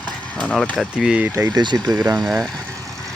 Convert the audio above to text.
அதனால் கத்தி டைட் வச்சிட்ருக்குறாங்க.